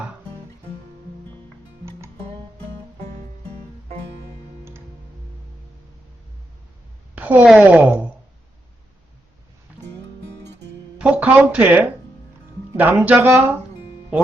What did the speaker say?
4 카운트에 남자가.